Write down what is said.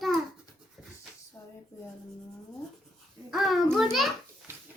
Sarı boyadım. Aa, bu ne?